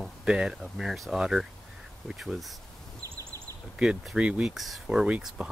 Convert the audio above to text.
Bed of Maris Otter, which was a good 3 weeks, 4 weeks behind.